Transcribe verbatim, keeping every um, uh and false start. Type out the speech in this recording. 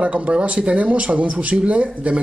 Para comprobar si tenemos algún fusible de